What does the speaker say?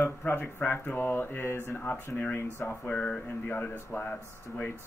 Project Fractal is an optioneering software in the Autodesk Labs. It's a way